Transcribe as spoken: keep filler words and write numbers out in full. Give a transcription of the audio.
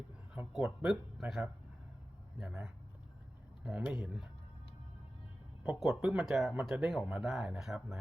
พอกดปุ๊บนะครับ เดี๋ยวนะ มองไม่เห็น พอกดปุ๊บมันจะมันจะเด้งออกมาได้นะครับนะ